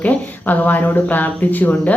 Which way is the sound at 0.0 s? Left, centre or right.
Left.